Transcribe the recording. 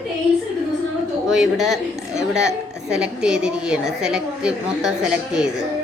അപ്പോൾ ഇവിടെ സെലക്ട് ചെയ്തിരിക്കുകയാണ്. മൊത്തം സെലക്ട് ചെയ്ത്.